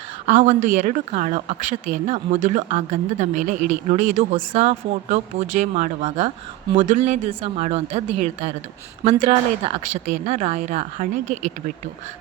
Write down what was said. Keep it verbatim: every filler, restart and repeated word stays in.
ಆ ಒಂದು ಎರಡು ಕಾಳು ಅಕ್ಷತೆಯನ್ನು ಮೊದಲು ಆ ಗಂಧದ ಮೇಲೆ ಇಡಿ. ನೋಡಿ, ಇದು ಹೊಸ ಫೋಟೋ ಪೂಜೆ ಮಾಡುವಾಗ ಮೊದಲನೇ ದಿವಸ ಮಾಡುವಂಥದ್ದು ಹೇಳ್ತಾ ಇರೋದು. ಮಂತ್ರಾಲಯದ ಅಕ್ಷತೆಯನ್ನು ರಾಯರ ಹಣೆಗೆ ಇಟ್ಬಿಟ್ಟು.